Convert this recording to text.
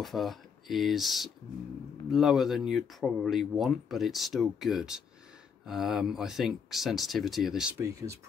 Woofer is lower than you'd probably want, but it's still good. I think sensitivity of this speaker is